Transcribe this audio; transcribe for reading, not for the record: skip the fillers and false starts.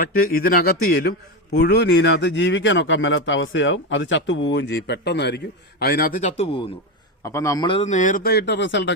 Correct ഇതിനകത്ത് ചെല്ലും. പുഴു ഇതിനകത്ത് ജീവിക്കാനൊക്കെ മേലാത്ത അവസ്ഥയാവും. അത് ചത്തുപോവുകയും ചെയ്യും. പെട്ടെന്നായിരിക്കും അതിനകത്ത് ചത്തുപോകുന്നു. അപ്പം നമ്മളിത് നേരത്തെ ഇട്ട റിസൾട്ട്.